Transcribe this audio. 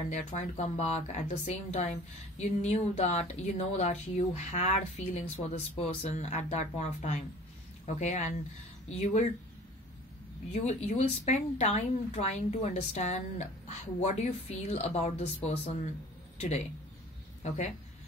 And they're trying to come back. At the same time, you know that you had feelings for this person at that point of time, okay? And you will spend time trying to understand what do you feel about this person today, okay?